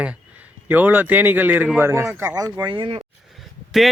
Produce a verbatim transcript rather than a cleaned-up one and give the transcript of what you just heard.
எவ்வளோ தேனீக்கள் இருக்கு பாருங்க. கால் கொய்யன்னு.